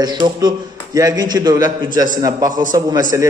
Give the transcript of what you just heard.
Yoxdur. Yəqin ki, dövlət büdcəsinə baxılsa bu məsələyə.